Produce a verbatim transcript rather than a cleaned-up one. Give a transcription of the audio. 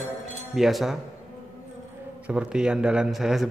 Biasa seperti andalan saya.